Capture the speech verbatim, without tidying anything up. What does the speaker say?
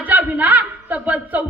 राजा विना तब्बल चौ.